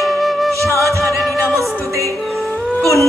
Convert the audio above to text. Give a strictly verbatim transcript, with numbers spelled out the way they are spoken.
সাধারণী নমস্তুতে।